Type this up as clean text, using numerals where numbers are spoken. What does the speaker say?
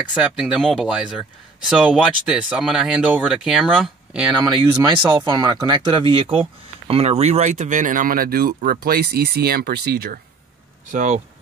Accepting the immobilizer. So watch this. I'm gonna hand over the camera and I'm gonna use my cell phone. I'm gonna connect to the vehicle. I'm gonna rewrite the VIN and I'm gonna do replace ECM procedure. So.